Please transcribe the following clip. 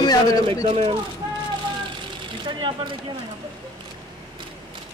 यहाँ पर देखिए ना, यहाँ पर।